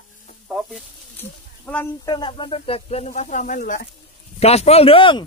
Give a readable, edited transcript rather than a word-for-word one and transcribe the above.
Topi. Pelantung nek pelantung dagelan pas ramen lek. Gaspol dong.